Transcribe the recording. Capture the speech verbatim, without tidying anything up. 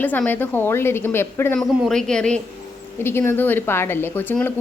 സമയത്ത് ഹോളിലിരിക്കുമ്പോൾ എപ്പോഴും നമുക്ക് മുറി കയറി ഇരിക്കുന്നത് ഒരു പാടല്ലേ. കൊച്ചുങ്ങൾ.